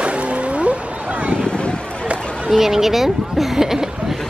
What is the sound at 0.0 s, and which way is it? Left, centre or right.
Cat, right.